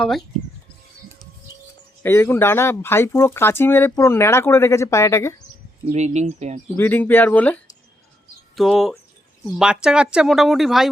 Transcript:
ভাই, এই দেখুন ডানা, ভাই পুরো কাঁচি মেরে পুরো ন্যাড়া করে রেখেছে পায়রাটাকে। Breeding pair. Breeding pair বলে। তো বাচ্চা কাচ্চা মোটামুটি ভাই।